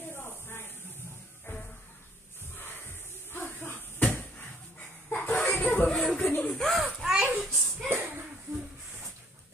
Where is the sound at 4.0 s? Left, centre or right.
Left.